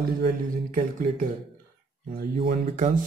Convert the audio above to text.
These values in calculator, U1 becomes.